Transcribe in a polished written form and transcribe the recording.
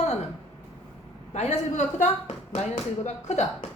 하나는 마이너스 1보다 크다? 마이너스 1보다 크다.